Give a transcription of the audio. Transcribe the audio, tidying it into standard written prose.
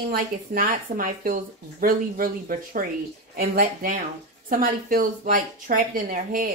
Like it's not. Somebody feels really, really betrayed and let down. Somebody feels like trapped in their head.